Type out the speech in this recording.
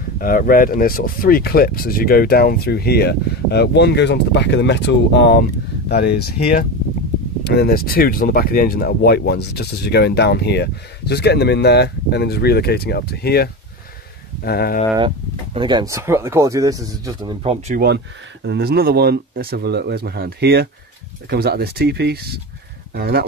Red, and there's sort of three clips as you go down through here. One goes onto the back of the metal arm that is here, and then there's two just on the back of the engine that are white ones, just as you're going down here. So just getting them in there and then just relocating it up to here. And again, sorry about the quality of this, this is just an impromptu one. And then there's another one, let's have a look, where's my hand? Here, that comes out of this T-piece, and that